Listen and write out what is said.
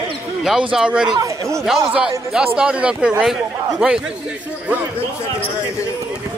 Y'all was already, y'all started up here, right? Right.